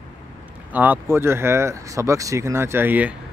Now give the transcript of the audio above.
आपको जो है सबक सीखना चाहिए।